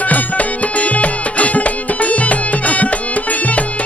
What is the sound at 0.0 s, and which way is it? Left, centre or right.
Music, left.